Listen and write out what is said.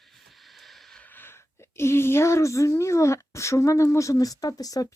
І я розуміла, що в мене може не статися.